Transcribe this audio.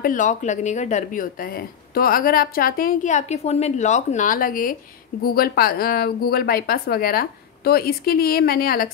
पे लॉक लगने का डर भी होता है। तो अगर आप चाहते हैं कि आपके फ़ोन में लॉक ना लगे गूगल बाईपास वगैरह, तो इसके लिए मैंने अलग।